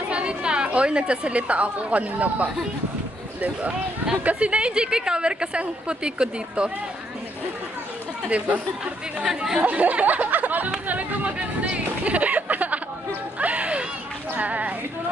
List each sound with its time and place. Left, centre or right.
0.1 s a woman's voice: right
8.3 s a woman's voice: right
9.3 s speech: centre
9.6 s speech: right
10.9 s music: right
13.4 s a sound: right
14.3 s speech: right